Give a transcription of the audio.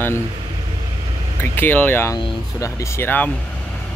Kerikil yang sudah disiram.